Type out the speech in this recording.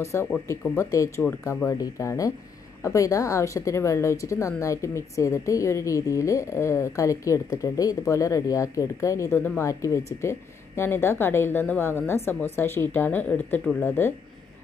ഒട്ടിക്കുമ്പോൾ തേച്ച് കൊടുക്കാൻ വേണ്ടിയിട്ടാണ്. അപ്പോൾ ഇതാ ആവശ്യത്തിന് വെള്ളം ഒഴിച്ചിട്ട് നന്നായിട്ട് മിക്സ് ചെയ്തിട്ട് ഈ ഒരു രീതിയിൽ കലക്കി എടുത്തിട്ടുണ്ട്. ഇതുപോലെ റെഡിയാക്കി എടുക്കുക. ഇനി ഇതൊന്ന് മാറ്റി വെച്ചിട്ട് ഞാനിതാ കടയിൽ നിന്ന് വാങ്ങുന്ന സമൂസ ഷീറ്റാണ് എടുത്തിട്ടുള്ളത്.